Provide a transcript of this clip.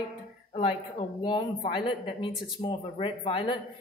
like a warm violet. That means it's more of a red violet.